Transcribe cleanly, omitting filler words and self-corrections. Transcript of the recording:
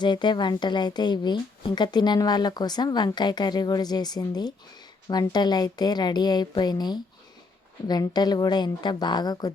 అయితే వంటలు అయితే ఇవి. ఇంకా తినని వాళ్ళ కోసం వంకాయ కర్రీ కూడా చేసింది. వంటలు అయితే రెడీ అయిపోయినాయి. వంటలు కూడా ఎంత బాగా.